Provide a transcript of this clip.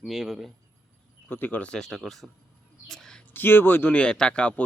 তুমি এইভাবে ক্ষতি করার চেষ্টা করছো। কি হইব ওই দুনিয়ায় টাকা?